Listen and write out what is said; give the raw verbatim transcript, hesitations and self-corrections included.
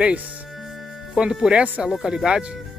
Três, quando por essa localidade